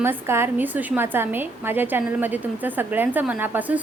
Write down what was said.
नमस्कार, मी सुषमा चामे. माझ्या चॅनलमध्ये तुमचं सगळ्यांचं मनापासून.